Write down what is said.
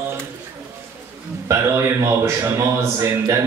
برای ما و شما زنده.